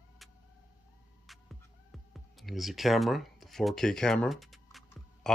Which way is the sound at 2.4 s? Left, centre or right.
Centre.